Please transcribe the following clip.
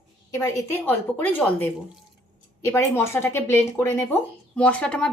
এবার এতে অল্প করে জল দেব। এবার এই মশলাটাকে ব্লেন্ড করে নেব। মশলাটা আমার।